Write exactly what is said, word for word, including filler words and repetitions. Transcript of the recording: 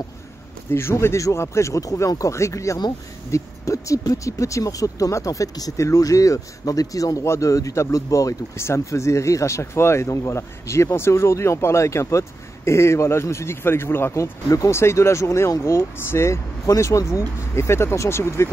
Des jours et des jours après, je retrouvais encore régulièrement des petits, petits, petits morceaux de tomates en fait qui s'étaient logés euh, dans des petits endroits de- du tableau de bord et tout. Et ça me faisait rire à chaque fois et donc voilà. J'y ai pensé aujourd'hui en parlant avec un pote et voilà, je me suis dit qu'il fallait que je vous le raconte. Le conseil de la journée, en gros, c'est prenez soin de vous et faites attention si vous devez.